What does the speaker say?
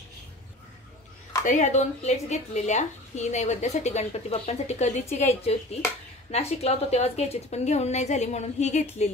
तर ह्या दोन प्लेट्स घेतलेल्या, ही नैवेद्यासाठी गणपती बाप्पांसाठी कधीची घ्यायची होती, नाशिकला होतो तेव्हाच घ्यायची होती, पण घेऊन नाही झाली म्हणून ही घेतलेली.